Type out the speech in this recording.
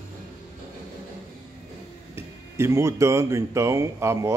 E mudando então a moto.